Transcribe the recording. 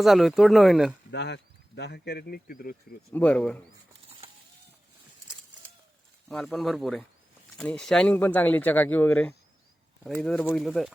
चालू आहे तोडणं होईना. 10 10 कॅरेट निघतात रोज रोज. बरं बरं माल पण भरपूर आहे आणि शायनिंग पण चांगली आहे, चकाकी वगैरे. आता इथं जर बघितलं तर.